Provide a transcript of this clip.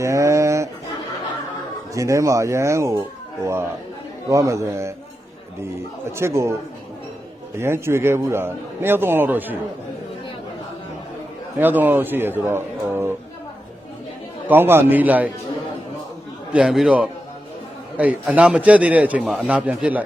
ရမ်းရင်ထဲမှာအရမ်းကိုဟိုဟာပြောရမယ်ဆိုရင်ဒီအချစ်ကိုအရမ်းကြွေခဲ့ဖူးတာနှစ်ယောက်သုံးယောက်လောက်တော့ရှိတယ်နှစ်ယောက်သုံးယောက်လောက်ရှိရဆိုတော့ဟိုကောင်းကနီးလိုက်ပြန်ပြီးတော့အဲ့အနာမကျက်သေးတဲ့အချိန်မှာအနာပြန်ဖြစ်လိုက်။